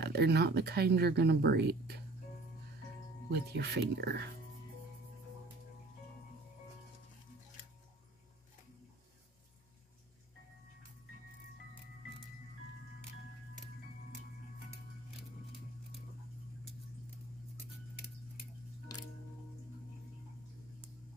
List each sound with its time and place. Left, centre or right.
0.0 s speech: right
3.3 s speech: right